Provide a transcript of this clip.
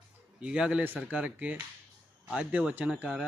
ಈಗಾಗಲೇ ಸರ್ಕಾರಕ್ಕೆ ಆದ್ಯ ವಚನಕಾರ.